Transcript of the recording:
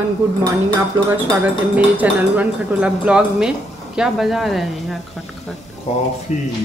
Good morning, आप लोगों का स्वागत है मेरे चैनल उड़न खटोला ब्लॉग में। क्या बजा रहे हैं यार खटखट? कॉफी।